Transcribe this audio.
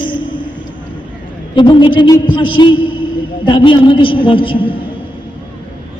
এবং এটা নিয়ে ফাঁসি দাবি আমাদের সবার ছিল।